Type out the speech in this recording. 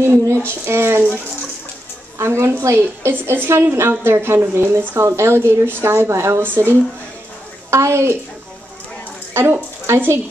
Munich, and I'm going to play, it's kind of an out there kind of name. It's called Alligator Sky by Owl City. I take